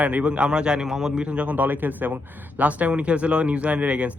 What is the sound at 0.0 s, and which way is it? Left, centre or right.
Speech, right.